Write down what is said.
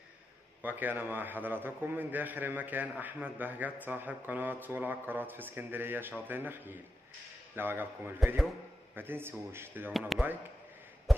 وكان مع حضراتكم من داخل المكان أحمد بهجت صاحب قناة سوق العقارات في اسكندرية شاطئ النخيل. لو عجبكم الفيديو ما تنسوش تدعونا بلايك.